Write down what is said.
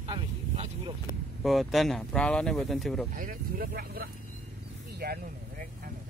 Anu sih, ora diuruk sih. Boten, nah, pralone boten diuruk. Akhirnya diuruk ora. Iya anu nek anu.